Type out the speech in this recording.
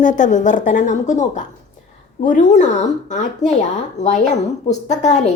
ഇന്നത്തെ വിവർത്തനം നമുക്ക് നോക്കാം. ഗുരൂണാം ആജ്ഞയാ വയം പുസ്തകാലയെ.